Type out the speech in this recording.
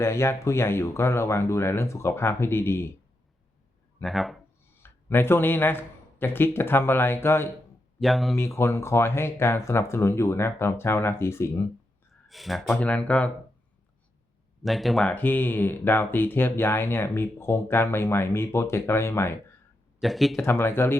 ญาติผู้ใหญ่อยู่ก็ระวังดูแลเรื่องสุขภาพให้ดีๆนะครับ ในช่วงนี้นะจะคิดจะทำอะไรก็ยังมีคนคอยให้การสนับสนุนอยู่นะสำหรับชาวราศีสิงห์นะเพราะฉะนั้นก็ในจังหวะที่ดาวตีเทพย้ายเนี่ยมีโครงการใหม่ๆ มีโปรเจกต์อะไรใหม่ๆ จะคิดจะทำอะไรก็รีบ